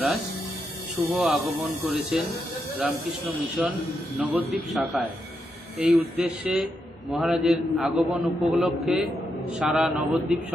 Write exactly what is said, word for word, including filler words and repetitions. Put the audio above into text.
মহারাজ শুভ আগমন করেছেন রামকৃষ্ণ মিশন নবদ্বীপ শাখায়। এই উদ্দেশ্যে মহারাজের আগমন উপলক্ষে সারা নবদ্বীপ।